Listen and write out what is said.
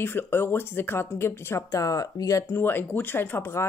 Wie viel Euro es diese Karten gibt. Ich habe da, wie gesagt, nur einen Gutschein verbraten.